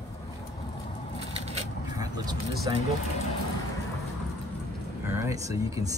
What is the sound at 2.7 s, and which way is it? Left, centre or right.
Speech, centre.